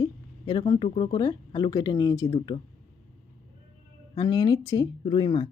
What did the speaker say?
এরকম টুকরো করে আলু কেটে নিয়েছি দুটো। আর নিয়ে নিচ্ছি রুই মাছ।